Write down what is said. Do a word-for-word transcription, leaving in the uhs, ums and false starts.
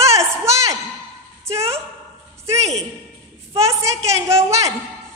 First, one, two, three. Four second, go one.